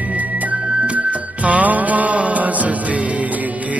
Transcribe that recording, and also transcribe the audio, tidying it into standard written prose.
आवाज देते।